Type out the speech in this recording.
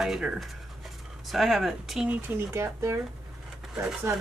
Wider. So I have a teeny, teeny gap there, but it's not.